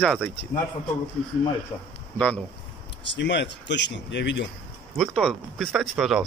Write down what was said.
Зайти. Наш фотограф не снимается. Да ну. Снимает, точно, я видел. Вы кто? Представьтесь, пожалуйста.